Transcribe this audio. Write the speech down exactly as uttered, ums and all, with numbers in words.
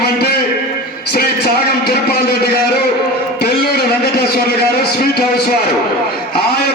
శ్రీ చాగం తిరుపాల్ రెడ్డి గారు, పెల్లూరు వెంకటేశ్వర్లు గారు, sweet house వారు. ఆ.